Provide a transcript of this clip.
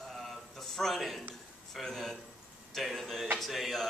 The front end for the data. It's a